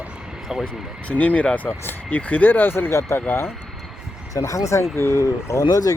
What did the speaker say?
가고 있습니다. 주님이라서 이 그대라서를 갖다가 저는 항상 그 언어적.